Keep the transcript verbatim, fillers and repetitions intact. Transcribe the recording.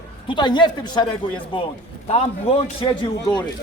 Tutaj nie w tym szeregu jest błąd. Tam błąd siedzi u góry.